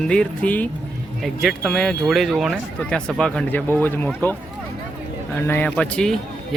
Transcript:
મંદિરથી એક્ઝેક્ટ તમે જોડે જુઓ ને તો ત્યાં સભાખંડ છે, બહુ જ મોટો. અને પછી.